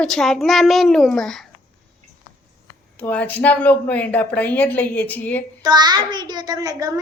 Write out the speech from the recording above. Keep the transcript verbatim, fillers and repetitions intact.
છે આજના મેનુમાં. તો આજના વ્લોગનો એન્ડ આપણે અહીંયા જ લઈએ છીએ. તો આ વિડીયો તમને ગમે.